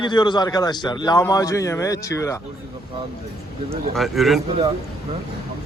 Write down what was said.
Gidiyoruz arkadaşlar. Lahmacun yemeye Çığır'a. Ha, ürün.